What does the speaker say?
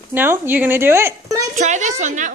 No? You're going to do it? Try this one. That